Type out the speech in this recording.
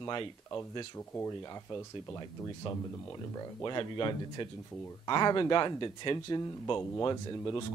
Night of this recording, I fell asleep at like 3 something in the morning, bro. What have you gotten detention for? I haven't gotten detention but once in middle school.